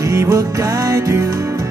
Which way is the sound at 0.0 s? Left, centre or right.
Right.